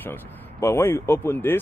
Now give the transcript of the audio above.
But when you open this,